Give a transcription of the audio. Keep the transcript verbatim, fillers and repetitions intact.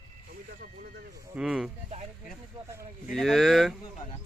হুম, দিয়ে।